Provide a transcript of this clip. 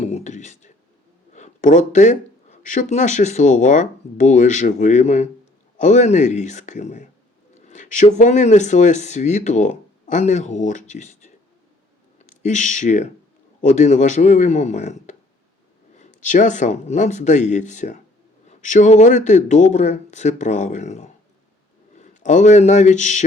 Мудрість. Про те, щоб наші слова були живими, але не різкими, щоб вони несли світло, а не гордість. І ще один важливий момент. Часом нам здається, що говорити добре – це правильно. Але навіть